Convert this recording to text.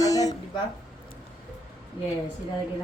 Agad, di ba? Yes, ilalagay.